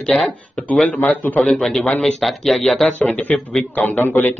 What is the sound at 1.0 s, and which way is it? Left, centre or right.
Speech, left.